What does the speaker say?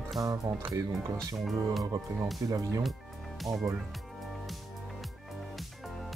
Train rentrer, donc si on veut représenter l'avion en vol.